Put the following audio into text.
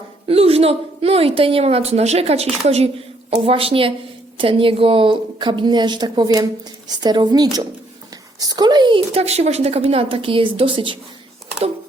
Luźno, no i tutaj nie ma na co narzekać, jeśli chodzi o właśnie ten jego kabinę, że tak powiem, sterowniczą. Z kolei tak się właśnie ta kabina taki jest dosyć, no,